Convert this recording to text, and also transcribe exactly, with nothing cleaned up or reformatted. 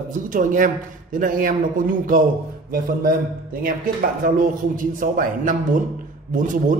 Giữ cho anh em. Thế là anh em nó có nhu cầu về phần mềm thì anh em kết bạn Zalo không chín sáu bảy năm bốn bốn số bốn.